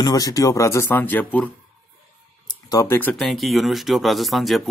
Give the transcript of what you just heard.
University of Rajasthan Jaipur, तो आप देख सकते हैं कि यूनिवर्सिटी ऑफ राजस्थान जयपुर।